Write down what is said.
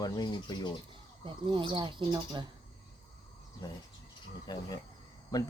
มันไม่มีประโยชน์ แบบนี้หญ้าขี้นกเหรอ ไหน ไม่ใช่ ไม่ใช่ มัน